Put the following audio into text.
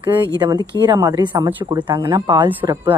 இதை வந்து கீரை மாதிரி சமைச்சு கொடுத்தாங்கன்னா பால் சுரப்பு.